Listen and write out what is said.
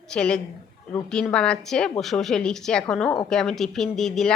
ছেলে রুটিন বানাচ্ছে, বসে বসে লিখছে এখনও। ওকে আমি টিফিন দিয়ে দিলাম।